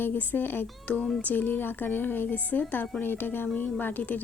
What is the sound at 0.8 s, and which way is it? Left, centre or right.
Speech, left.